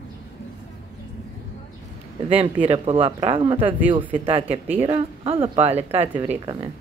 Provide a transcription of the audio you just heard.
Δεν πήρα πολλά πράγματα, δύο φυτάκια πήρα, αλλά πάλι κάτι βρήκαμε.